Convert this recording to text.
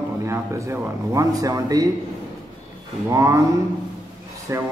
और यहाँ पे 7, 171।